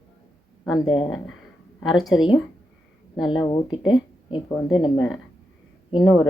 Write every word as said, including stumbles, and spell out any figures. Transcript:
அந்த அரைச்சதையும் நல்லா ஊற்றிட்டு இப்போ வந்து நம்ம இன்னும் ஒரு.